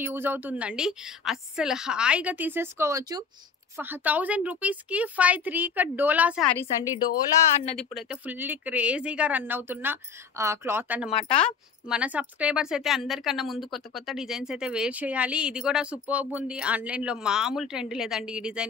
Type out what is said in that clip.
Use అవుతుందండి. అస్సలు హాయిగా తీసేసుకోవచ్చు. 1000 రూపీస్కి 5 3 కట్ డోలా శారీస్ అండి. డోలా అన్నది ఇప్పుడైతే ఫుల్లీ క్రేజీగా రన్ అవుతున్న క్లాత్ అన్నమాట. మన సబ్స్క్రైబర్స్ అయితే అందరికన్నా ముందు కొత్త కొత్త డిజైన్స్ అయితే వేర్ చేయాలి. ఇది కూడా సూపర్బ్ ఉంది. ఆన్లైన్లో మామూలు ట్రెండ్ లేదండి ఈ డిజైన్.